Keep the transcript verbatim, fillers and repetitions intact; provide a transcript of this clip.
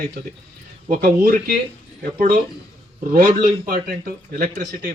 అవుతుంది. ఒక ఊరికి ఎప్పుడు రోడ్లు ఇంపార్టెంట్, ఎలక్ట్రిసిటీ.